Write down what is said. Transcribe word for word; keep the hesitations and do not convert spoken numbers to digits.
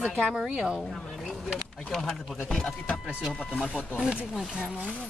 The Camarillo. Hay que bajarse porque aquí, aquí está precioso para tomar fotos. Let me take my camera.